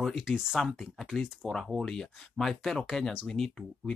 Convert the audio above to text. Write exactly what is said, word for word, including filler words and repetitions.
It is something at least for a whole year. My fellow Kenyans, we need to we.